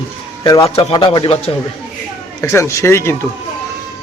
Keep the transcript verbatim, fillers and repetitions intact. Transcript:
এর বাচ্চা ফাটাফাটি বাচ্চা হবে, দেখছেন সেই কিন্তু।